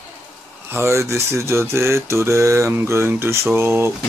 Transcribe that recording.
Hi, this is Jyoti. Today I'm going to show